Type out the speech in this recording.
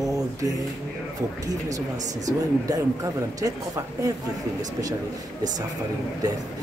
The forgiveness of our sins, where you die on Calvary and take over everything, especially the suffering, death.